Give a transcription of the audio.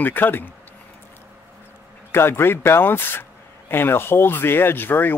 The cutting. Got great balance and it holds the edge very